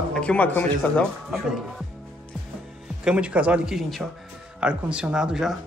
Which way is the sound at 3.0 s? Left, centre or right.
Centre.